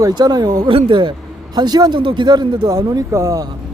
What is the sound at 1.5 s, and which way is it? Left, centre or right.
Speech, right.